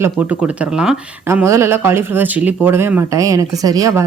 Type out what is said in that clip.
போட்டு கொடுத்துடலாம். நான் முதல்லலாம் காலிஃப்ளவர் சில்லி போடவே மாட்டேன். எனக்கு சரியாக.